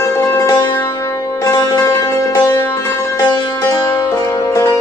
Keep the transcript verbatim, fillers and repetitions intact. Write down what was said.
(no speech)